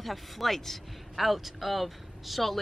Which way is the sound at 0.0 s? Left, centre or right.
Centre.